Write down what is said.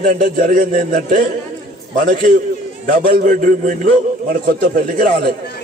ఏంటంటే జరిగింది ఏంటంటే మనకి డబల్ బెడ్రూమ్ ఇండ్లు మన కొత్తపల్లికి రాలే.